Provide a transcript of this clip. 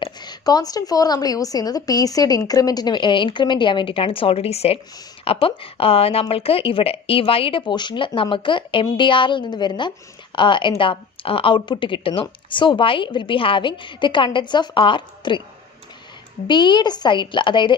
Constant 4 നമ്മൾ use ചെയ്യുന്നത് PCയുടെ increment ചെയ്യാൻ വേണ്ടിയിട്ടാണ്. It's already said. അപ്പം നമ്മൾക്ക് ഇവിടെ ഈ വൈയുടെ പോർഷനിൽ നമുക്ക് MDRൽ നിന്ന് വരുന്ന എന്താ ഔട്ട്പുട്ട് കിട്ടുന്നു. So Y will be having the contents of R3. ബിയുടെ സൈഡിൽ, അതായത്